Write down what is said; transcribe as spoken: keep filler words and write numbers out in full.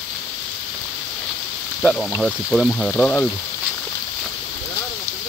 Pero vamos a ver si podemos agarrar algo.